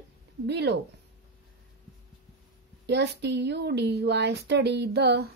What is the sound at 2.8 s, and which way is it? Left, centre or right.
Speech, right.